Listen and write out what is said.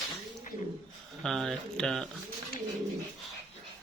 আর একটা।